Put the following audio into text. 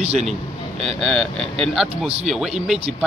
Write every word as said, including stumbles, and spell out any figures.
Envisioning uh, uh, an atmosphere where emerging.